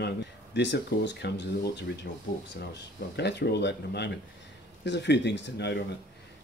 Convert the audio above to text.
This, of course, comes with all its original books, and I'll go through all that in a moment. There's a few things to note on it.